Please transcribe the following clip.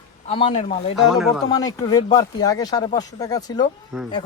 আমানের মাল, এটা হলো বর্তমানে একটু রেট বাড়তি, আগে 550 টাকা ছিল, এখন।